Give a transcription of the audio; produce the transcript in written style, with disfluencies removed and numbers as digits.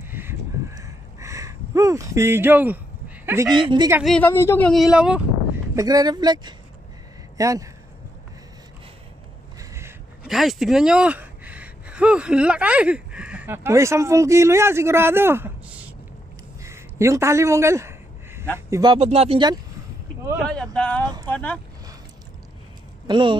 Pijong. Hindi ka kita, Pijong, yung ilaw mo. Nagre-reflect. Yan. Guys, tignan nyo. Laki. May 10 kilo yan, sigurado. Yung tali mo, Gal. Ibabad natin dyan. Ay, ada pa na. Ano?